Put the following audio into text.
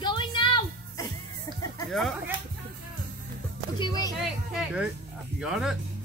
Going now. Yeah. Okay, wait. Okay. You got it?